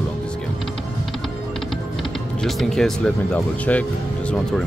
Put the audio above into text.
On this game. Just in case, let me double check. Just want to